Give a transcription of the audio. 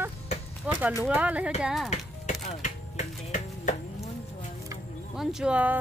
Ua kom luv los los xyov cas. Muab ntsuas.